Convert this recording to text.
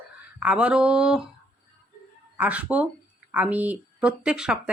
আবারও আসবো আমি প্রত্যেক সপ্তাহে।